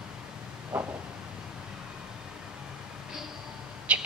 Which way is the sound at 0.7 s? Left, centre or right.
Right.